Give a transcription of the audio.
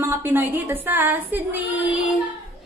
Mga Pinoy dito sa Sydney.